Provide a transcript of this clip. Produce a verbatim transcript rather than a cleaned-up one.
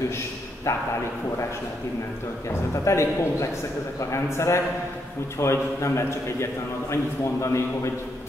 Táplálékforrás lehet innentől kezdve. Tehát elég komplexek ezek a rendszerek, úgyhogy nem lehet csak egyetlen annyit mondani, hogy.